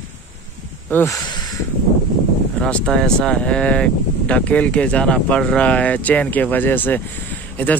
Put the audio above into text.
रास्ता ऐसा है, ढकेल के जाना पड़ रहा है चेन के वजह से। इधर।